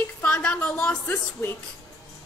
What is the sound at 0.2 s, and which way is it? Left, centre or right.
Speech, centre.